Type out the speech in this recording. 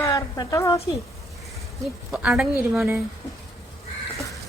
പെട്ടെന്ന് ഓഫ്. നീ അടങ്ങിയിരു മോനെ.